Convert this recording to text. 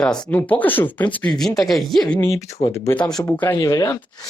Раз. Ну, поки що, в принципі, він так як є, він мені підходить. Бо там ще був крайній варіант.